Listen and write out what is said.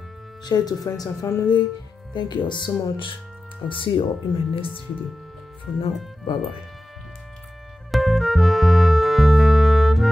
Share it to friends and family. Thank you all so much. I'll see you all in my next video. For now, bye bye.